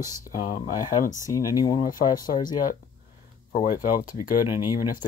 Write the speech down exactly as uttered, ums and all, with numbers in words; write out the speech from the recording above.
Um, I haven't seen anyone with five stars yet for White Velvet to be good, and even if they